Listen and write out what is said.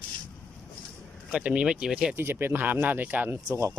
ก็จะมีไม่กี่ประเทศที่จะเป็นมหาอำนาจในการส่งออก